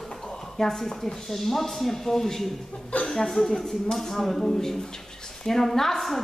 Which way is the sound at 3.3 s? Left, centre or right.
Centre.